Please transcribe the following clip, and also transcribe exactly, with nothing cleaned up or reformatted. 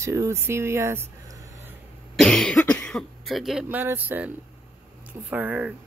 To C V S to get medicine for her.